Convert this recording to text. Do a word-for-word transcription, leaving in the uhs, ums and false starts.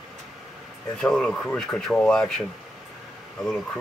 It's a little cruise control action. A little cruise.